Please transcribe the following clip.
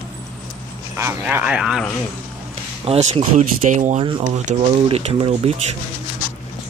I don't know. Well, this concludes day one of the road to Myrtle Beach.